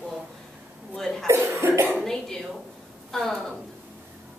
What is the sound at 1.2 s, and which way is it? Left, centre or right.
Speech, right.